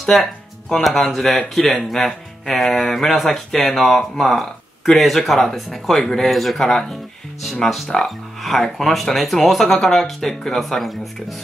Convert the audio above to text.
して、こんな感じで綺麗にね、紫系の、まあ、グレージュカラーですね。濃いグレージュカラーにしました。はい。この人ね、いつも大阪から来てくださるんですけど、す